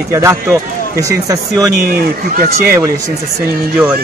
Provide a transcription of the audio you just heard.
Ti ha dato le sensazioni più piacevoli, le sensazioni migliori?